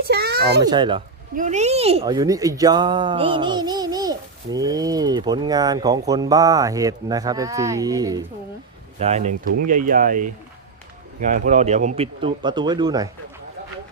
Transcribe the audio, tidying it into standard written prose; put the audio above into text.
ใช่ อ๋อไม่ใช่เหรอ อยู่นี่ อ๋ออยู่นี่ไอ้ยา นี่นี่นี่นี่ นี่ผลงานของคนบ้าเห็ดนะครับ FC ได้หนึ่งถุง ได้หนึ่งถุงใหญ่ๆ งานพวกเราเดี๋ยวผมปิดประตูไว้ดูหน่อย